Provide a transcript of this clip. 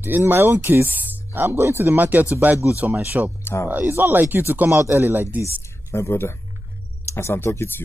In my own case, I'm going to the market to buy goods for my shop. How? It's not like you to come out early like this. My brother, as I'm talking to you,